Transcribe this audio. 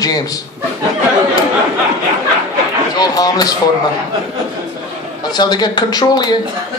James. It's all harmless fun, man. That's how they get control of you.